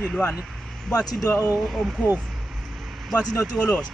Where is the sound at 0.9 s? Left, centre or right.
Left.